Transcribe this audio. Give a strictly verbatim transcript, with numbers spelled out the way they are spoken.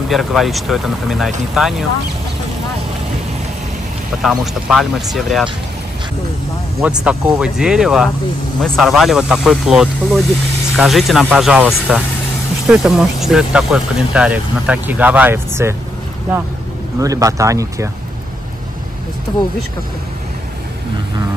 Вера говорит, что это напоминает Нетанию, потому что пальмы все в ряд. Вот с такого дерева мы сорвали вот такой плод. Плодик. Скажите нам, пожалуйста, что это может быть? Что это такое в комментариях? Знатоки гавайевцы. Да. Ну или ботаники. Ствол, видишь, какой? Угу.